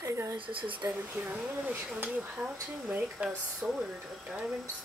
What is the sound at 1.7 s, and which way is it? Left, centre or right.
Speech, right.